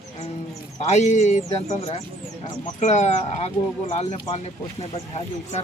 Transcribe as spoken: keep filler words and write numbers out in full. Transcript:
ತಾಯಿ ಇದ್ದೆ ಅಂತಂದ್ರೆ ಮಕ್ಕಳ ಆಗು ಹೋಗು, ಲಾಲನೆ ಪಾಲನೆ ಪೋಷಣೆ ಬಗ್ಗೆ ಹೇಗೆ ವಿಚಾರ.